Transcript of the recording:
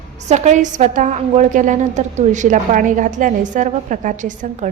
सकाळी स्वतः आंघोळ केल्यानंतर तुळशीला पाणी घातल्याने सर्व प्रकारचे संकट.